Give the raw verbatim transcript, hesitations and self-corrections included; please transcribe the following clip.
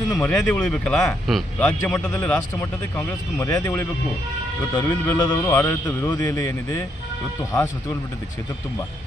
ಮರ್ಯಾದೆ ಉಳಿಬೇಕಲ್ಲ, ರಾಜ್ಯ ಮಟ್ಟದಲ್ಲಿ ರಾಷ್ಟ್ರ ಮಟ್ಟದಲ್ಲಿ ಕಾಂಗ್ರೆಸ್ ಮರ್ಯಾದೆ ಉಳಿಬೇಕು. ಇವತ್ತು ಅರವಿಂದ್ ಬೆಲ್ಲದವರು ಆಡಳಿತ ವಿರೋಧಿಯಲ್ಲಿ ಏನಿದೆ ಇವತ್ತು ಹಾಸು ಹೊತ್ಕೊಂಡು ಬಿಟ್ಟಿದೆ ಕ್ಷೇತ್ರ ತುಂಬ.